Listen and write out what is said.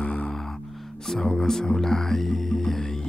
ሰው በሰው ላይ።